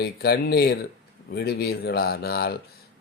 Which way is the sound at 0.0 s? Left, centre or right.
Left.